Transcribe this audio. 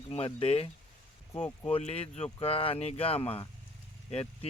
मध्ये कोकोली, जुका आणि गामा या.